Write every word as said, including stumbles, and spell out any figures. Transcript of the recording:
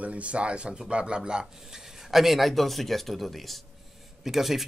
In size and blah, blah, blah. I mean, I don't suggest to do this, because if